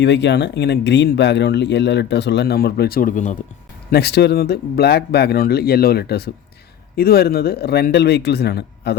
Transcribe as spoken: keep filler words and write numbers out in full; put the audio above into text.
ഇവയ്ക്കാണ് ഇങ്ങനെ ഗ്രീൻ ബാക്ക്ഗ്രൗണ്ടിൽ yellow letters ഉള്ള നമ്പർ പ്ലേറ്റ്സ് കൊടുക്കുന്നത്. നെക്സ്റ്റ് വരുന്നത് ബ്ലാക്ക് ബാക്ക്ഗ്രൗണ്ടിൽ യെല്ലോ ലെറ്റേഴ്സ്. ഇത് വരുന്നത് റെന്റൽ വെഹിക്കിൾസിനാണ്.